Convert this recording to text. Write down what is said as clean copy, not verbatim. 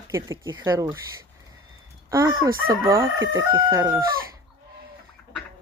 Такі хороші. Ах, ви собаки такі хороші.